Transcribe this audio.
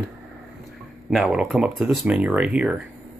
Now it'll come up to this menu right here.